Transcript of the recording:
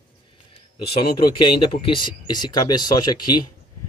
Eu só não troquei ainda porque esse cabeçote aqui.